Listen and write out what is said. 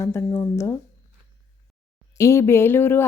ప్రశాంతంగా ఉందో. ఈ బేలూరు.